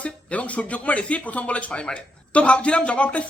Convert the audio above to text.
এবং সূর্যকুমার এসে প্রথম বলে 6 মারে। তো ভাবছিলাম জবাবটা।